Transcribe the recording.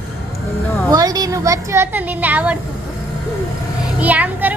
ગોલ્ડીનું બચ્ચું હતું ને, એને આવડતું હતું. એ આમ.